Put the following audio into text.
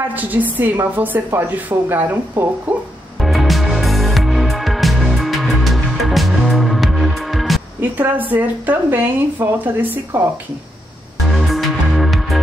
Parte de cima você pode folgar um pouco. E trazer também em volta desse coque.